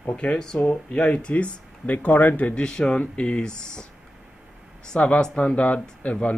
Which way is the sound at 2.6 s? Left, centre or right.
Centre.